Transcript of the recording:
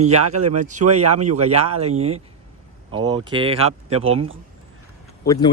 ยะก็เลยมาช่วยยะมาอยู่กับยะอะไรอย่างนี้ โอเคครับ เดี๋ยวผม อุดหนุน